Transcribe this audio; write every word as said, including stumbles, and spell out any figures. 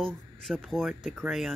Support the crayon.